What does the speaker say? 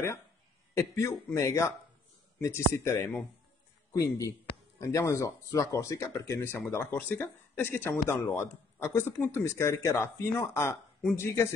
E più mega necessiteremo. Quindi andiamo sulla Corsica, perché noi siamo dalla Corsica, e schiacciamo download. A questo punto mi scaricherà fino a 1 giga.